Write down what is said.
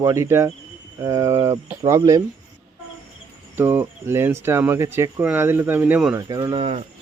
বডিটা প্রবলেম। তো লেন্সটা আমাকে চেক করে না দিলে তো আমি নেবো না, কেননা।